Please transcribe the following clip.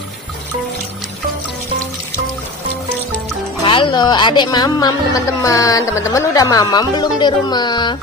Halo, adik mamam teman-teman. Teman-teman udah mamam belum di rumah?